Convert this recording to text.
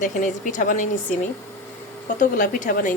দেখেন এই যে পিঠা বানাই নিচ্ছি আমি, কতগুলা পিঠা বানাই।